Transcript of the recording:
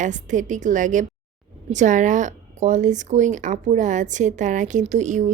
Aesthetic লাগে। যারা college going আপুরা আছে তারা কিন্তু।